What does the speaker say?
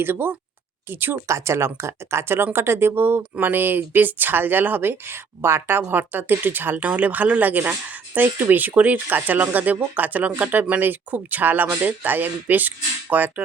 দেবো কিছু কাঁচা লঙ্কা। কাঁচা লঙ্কাটা দেবো মানে বেশ ঝাল ঝাল হবে। বাটা ভর্তাতে একটু ঝাল না হলে ভালো লাগে না, তাই একটু বেশি করেই কাঁচা লঙ্কা দেবো। কাঁচা লঙ্কাটা মানে খুব ঝাল আমাদের, তাই আমি বেশ কয়েকটা।